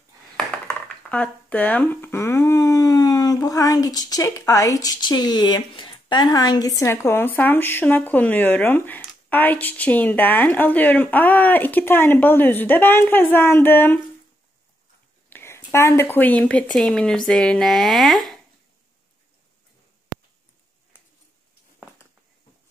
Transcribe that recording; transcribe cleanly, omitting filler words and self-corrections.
Attım. Bu hangi çiçek? Ay çiçeği. Ben hangisine konsam şuna konuyorum. Ay çiçeğinden alıyorum. Aa, iki tane bal özü de ben kazandım. Ben de koyayım peteğimin üzerine.